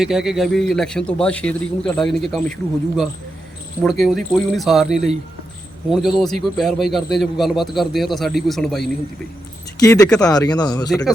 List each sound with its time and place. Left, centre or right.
0.0 s a man's voice: centre
9.8 s speech: centre
10.9 s a man's voice: centre